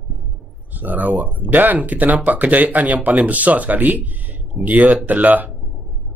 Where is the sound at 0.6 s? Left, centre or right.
Right.